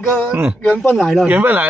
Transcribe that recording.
哥，缘分来了，缘分来。